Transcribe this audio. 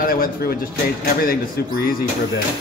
I went through and just changed everything to super easy for a bit.